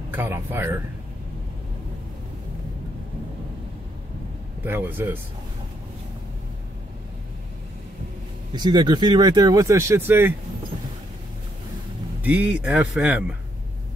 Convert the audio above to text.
Caught on fire. What the hell is this? You see that graffiti right there? What's that shit say? DFM.